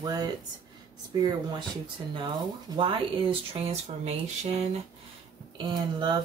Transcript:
What Spirit wants you to know. Why is transformation in love